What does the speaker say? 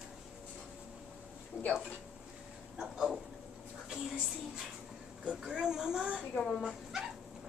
Go. Uh-oh. Okay, let's see. Good girl, Mama. Here you go, Mama.